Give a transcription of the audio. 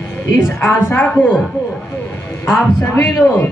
इस आशा को आप सभी लोग।